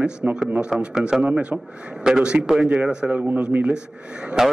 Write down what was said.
No estamos pensando en eso, pero sí pueden llegar a ser algunos miles. Ahora.